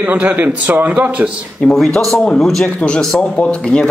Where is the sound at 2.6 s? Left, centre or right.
Left.